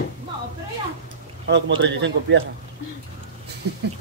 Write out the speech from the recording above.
No, pero ya. Ahora como 35 piezas.